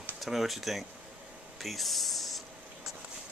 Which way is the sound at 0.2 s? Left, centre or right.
Centre.